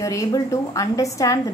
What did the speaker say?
You're able to understand the